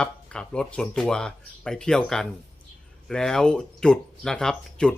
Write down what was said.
ขับรถส่วนตัวไปเที่ยวกัน แล้วจุดนะครับจุด